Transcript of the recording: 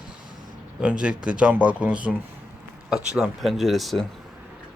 Öncelikle cam balkonumuzun açılan penceresi.